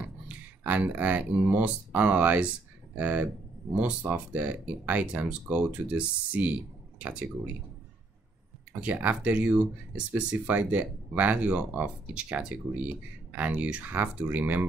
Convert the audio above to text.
And in most analyze, most of the items go to the C category. Okay, after you specify the value of each category, and you have to remember.